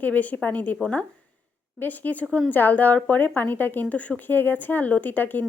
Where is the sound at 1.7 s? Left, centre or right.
Left.